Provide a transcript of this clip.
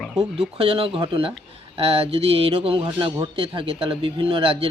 খুব দুঃখজনক ঘটনা। যদি এইরকম ঘটনা ঘটতে থাকে তাহলে বিভিন্ন রাজ্যের।